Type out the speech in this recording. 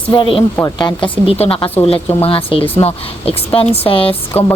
Very important kasi dito nakasulat yung mga sales mo, expenses, kumbaga.